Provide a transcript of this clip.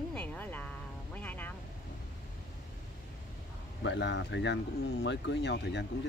Này nữa là mới 2 năm. Vậy là thời gian cũng mới cưới nhau, thời gian cũng rất.